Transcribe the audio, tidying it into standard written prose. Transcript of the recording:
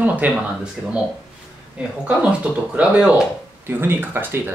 日のテーマなんですけども、他の人と比べようっていうふうに書かせていただ